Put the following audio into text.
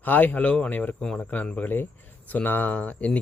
Hi hello அனைவருக்கும் வணக்கம் நண்பர்களே. ஸோ நான் இன்னைக்கு